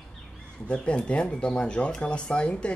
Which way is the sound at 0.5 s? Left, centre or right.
Left.